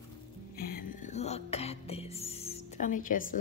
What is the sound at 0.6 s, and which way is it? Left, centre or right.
A woman's voice, left.